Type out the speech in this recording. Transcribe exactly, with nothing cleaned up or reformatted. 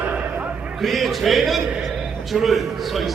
그의 죄는 줄을 서 있습니다.